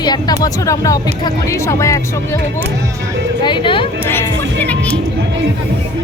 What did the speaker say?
একটা বছর আমরা অপেক্ষা করি, সবাই একসঙ্গে হব, তাই না?